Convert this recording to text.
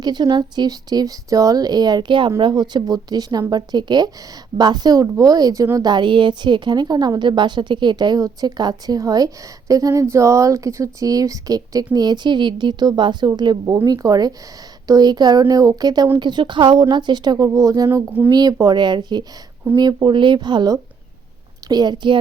কিছু না, chips tips জল এই আর কি। আমরা হচ্ছে 32 নাম্বার থেকে বাসে উঠবো, এই জন্য দাঁড়িয়ে আছি এখানে, কারণ আমাদের বাসা থেকে এটাই হচ্ছে কাছে হয়। তো এখানে জল, কিছু chips, cake take নিয়েছি। ঋদ্ধি তো বাসে উঠলে বমি করে, তো এই কারণে ওকে তেমন কিছু খাওয়াবো না, চেষ্টা করবো ও যেন ঘুমিয়ে পড়ে আর কি, ঘুমিয়ে পড়লেই ভালো এই আর কি।